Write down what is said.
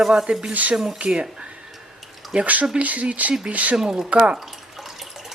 Давати більше муки. Якщо більш рідший, більше молока.